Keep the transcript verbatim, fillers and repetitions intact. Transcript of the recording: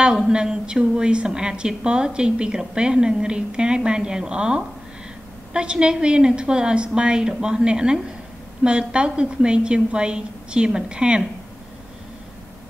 នឹងជួយសម្អាតជាតិពុលចេញពីក្រពះនិងរាងកាយបានយ៉ាងល្អ ដូច្នេះវានឹងធ្វើឲ្យស្បែករបស់អ្នកហ្នឹងមើលទៅគឺក្មេងជាងវ័យជាមិនខាន។